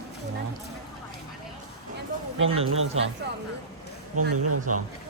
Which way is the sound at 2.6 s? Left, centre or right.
Right.